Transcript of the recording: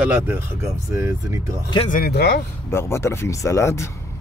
סלט דרך אגב, זה נדרך. כן, זה נדרך? ב-4,000 סלד.